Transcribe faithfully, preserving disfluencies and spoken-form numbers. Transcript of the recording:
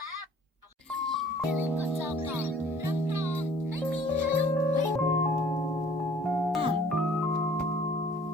อย่าลืมกดจองก่อนรับรองไม่มีห้าวไม่